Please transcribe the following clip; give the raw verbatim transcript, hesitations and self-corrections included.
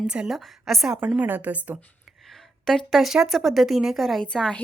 झालं असं आपण म्हणत असतो. तर तशाच पद्धतीने करायचं आहे.